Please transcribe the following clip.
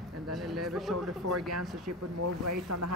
And then a lever shoulder four again, so she put more weight on the